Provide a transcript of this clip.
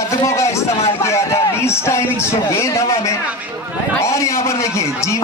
कदमों का इस्तेमाल किया था, नीज टाइमिंग गेंद हवा में। और यहाँ पर देखिए जी।